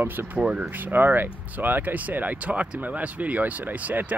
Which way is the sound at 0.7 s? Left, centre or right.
Right.